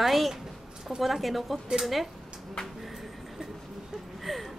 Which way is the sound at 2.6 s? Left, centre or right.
Left.